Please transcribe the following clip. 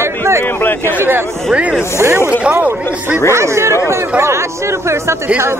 Look, Ren was cold. Nigga sleep. I should have put something totally.